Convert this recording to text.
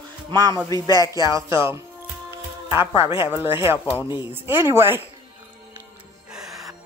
Mama be back, y'all, so I probably have a little help on these. Anyway.